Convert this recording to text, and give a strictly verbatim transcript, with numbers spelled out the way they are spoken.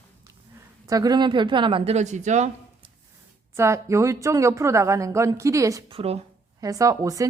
자, 그러면 별표 하나 만들어지죠? 자, 요쪽 옆으로 나가는 건 길이의 십 퍼센트 해서 오 센티미터.